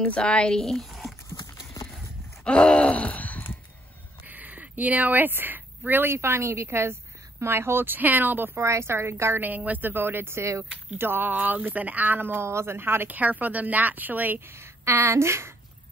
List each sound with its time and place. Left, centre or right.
0.0 s speech: left
0.6 s speech: centre
0.8 s a sound: centre
2.4 s groan: left
4.2 s a sound: right
6.0 s a woman's voice: right
8.8 s a woman's voice: right
9.8 s a man's voice: right
11.0 s speech: right
12.4 s a man's voice: right
13.1 s speech: right
14.4 s a woman's voice: right